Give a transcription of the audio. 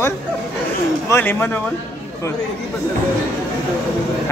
बोल, बोल, हिम्मत में बोल।